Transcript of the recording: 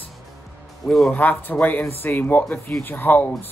We will have to wait and see what the future holds.